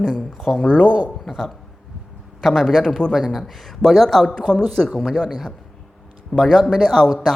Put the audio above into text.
1ของโลกนะครับ ทำไมบ่าวยอดถึงพูดว่าอย่างนั้นบ่าวยอดเอาความรู้สึกของบ่าวยอดนี่ครับ บ่าวยอดไม่ได้เอาต